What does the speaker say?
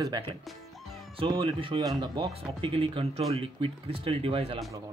Backlight. So let me show you around the box. Optically controlled liquid crystal device alarm clock.